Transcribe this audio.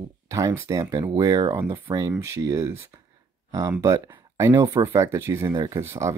timestamp and where on the frame she is. But I know for a fact that she's in there because